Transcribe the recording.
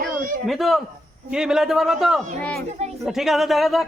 মৃদুল, কি মিলাইতে পারবা তো? ঠিক আছে, দেখা যাক।